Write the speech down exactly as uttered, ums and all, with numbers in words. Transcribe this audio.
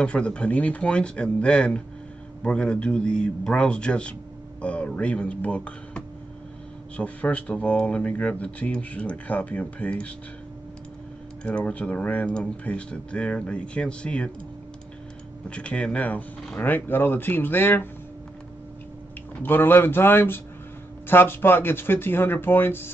For the Panini points, and then we're gonna do the Browns, Jets, uh, Ravens book. So first of all, let me grab the teams. Just gonna copy and paste. Head over to the random, paste it there. Now you can't see it, but you can now. All right, got all the teams there. Going eleven times. Top spot gets fifteen hundred points.